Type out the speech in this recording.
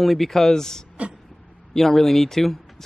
Only because you don't really need to. It's